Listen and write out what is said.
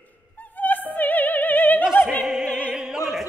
Voici la